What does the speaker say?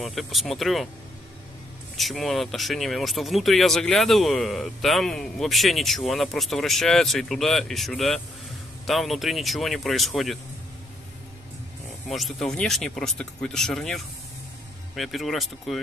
Вот, и посмотрю, к чему она отношение имеет. Потому что внутрь я заглядываю, там вообще ничего. Она просто вращается и туда, и сюда. Там внутри ничего не происходит. Вот, может, это внешний просто какой-то шарнир. Я первый раз такое